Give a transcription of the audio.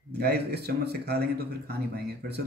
Guys इस चम्मच से खा लेंगे तो फिर खा नहीं पाएंगे फिर से।